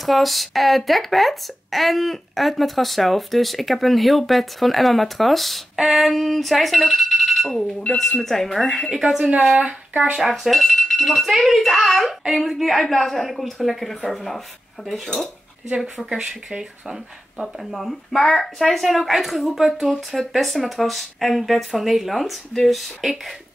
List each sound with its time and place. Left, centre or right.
0.0 s speech: centre
7.4 s speech: centre
9.3 s speech: right
10.3 s speech: centre
16.1 s speech: centre